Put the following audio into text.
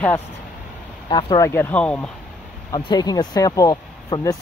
Test after I get home. I'm taking a sample from this